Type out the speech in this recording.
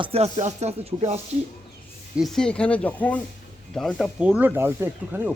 আস্তে আস্তে আস্তে আস্তে ছুটে আসছি, এসে এখানে যখন ডালটা পড়লো, ডালটা একটুখানি।